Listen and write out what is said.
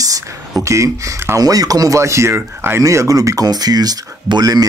Okay, and when you come over here, I know you're going to be confused, but let me